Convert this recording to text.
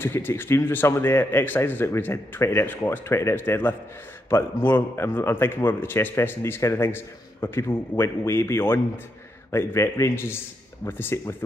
Took it to extremes with some of the exercises. Like we did 20 rep squats, 20 reps deadlift, but more, I'm thinking more about the chest press and these kind of things where people went way beyond like rep ranges with